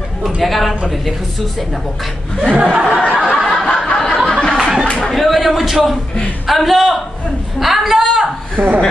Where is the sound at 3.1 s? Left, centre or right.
Centre.